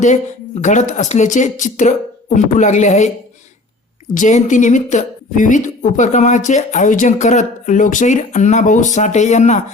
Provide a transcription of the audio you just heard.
घडत असल्याचे चित्र उमटू लागले आहे. जयंतीनिमित्त विविध उपक्रमाचे आयोजन करत लोकशाहीर अण्णाभाऊ साठे यांना.